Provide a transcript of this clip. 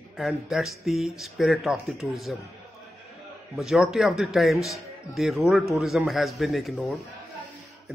And that's the spirit of the tourism. Majority of the times, the rural tourism has been ignored.